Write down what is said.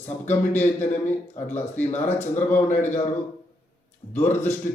Sub committee అయితేనేమి, అట్లా శ్రీ నారా చంద్రబాబు నాయుడు గారు దూరదృష్టి.